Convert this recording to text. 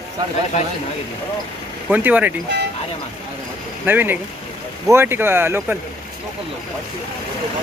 कोणती व्हरायटी? नवीन आहे का? गुवाहाटी का लोकल?